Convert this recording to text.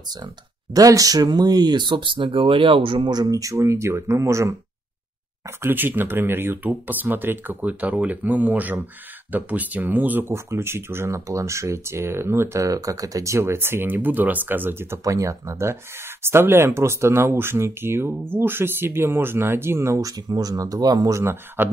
Дальше мы, собственно говоря, уже можем ничего не делать. Мы можем включить, например, YouTube, посмотреть какой-то ролик. Мы можем, допустим, музыку включить уже на планшете. Ну, это как это делается, я не буду рассказывать, это понятно, да? Вставляем просто наушники в уши себе. Можно один наушник, можно два, можно